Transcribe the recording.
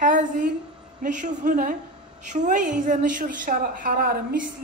هذه نشوف هنا شوية، إذا نشر حرارة مثل.